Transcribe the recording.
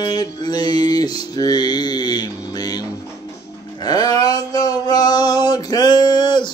Nightly streaming, and the rock has